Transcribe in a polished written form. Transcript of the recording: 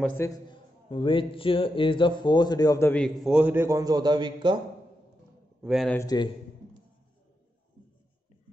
Number 6, which is the fourth day of the week? Fourth day कौन सा होता है वीक का? वेडनेसडे।